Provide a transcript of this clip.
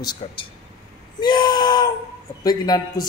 Pussycat. Meow. A pregnant pussy.